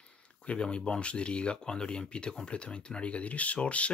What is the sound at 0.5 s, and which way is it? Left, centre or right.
Speech, left.